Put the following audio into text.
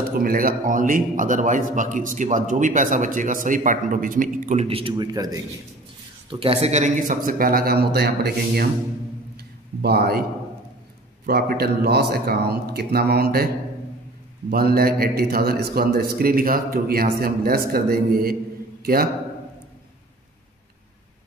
को मिलेगा only, otherwise बाकी उसके बाद जो भी पैसा बचेगा सभी पार्टनरों के बीच में इक्वली डिस्ट्रीब्यूट कर देंगे। तो कैसे करेंगे, सबसे पहला काम होता है यहाँ पर लिखेंगे हम by profit and loss account, कितना अमाउंट है 1,80,000, इसको अंदर इसके लिए लिखा क्योंकि यहाँ से हम लेस कर देंगे क्या।